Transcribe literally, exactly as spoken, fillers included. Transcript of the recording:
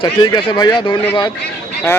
আচ্ছা, ঠিক আছে ভাইয়া, ধন্যবাদ।